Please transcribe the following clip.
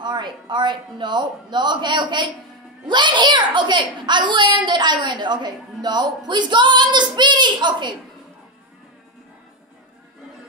Alright, no, okay. Land here! Okay, I landed, okay. No, please go on the speedy! Okay.